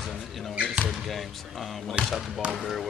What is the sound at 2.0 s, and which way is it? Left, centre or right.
Speech, right.